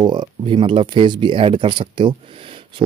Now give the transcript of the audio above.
भी मतलब फेस भी ऐड कर सकते हो। सो।